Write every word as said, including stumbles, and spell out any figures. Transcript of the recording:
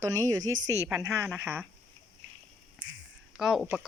ตัวนี้อยู่ที่ สี่พันห้าร้อย นะคะ ก็อุปก